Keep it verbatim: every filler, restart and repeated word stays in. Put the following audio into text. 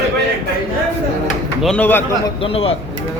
ধন্যবাদ, ধন্যবাদ।